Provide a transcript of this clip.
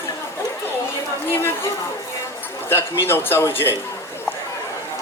Nie ma. I tak minął cały dzień.